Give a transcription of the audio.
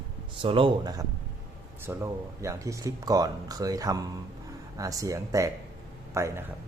โซโล่นะครับ โซโล่อย่างที่คลิปก่อนเคยทำเสียงแตกไปนะครับ